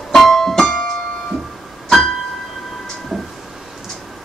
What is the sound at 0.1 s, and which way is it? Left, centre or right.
Music, centre.